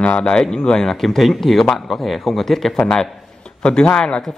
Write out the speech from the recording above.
Đấy, những người là khiếm thính thì các bạn có thể không cần thiết cái phần này. Phần thứ hai là cái